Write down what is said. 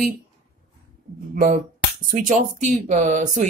Switch off the switch.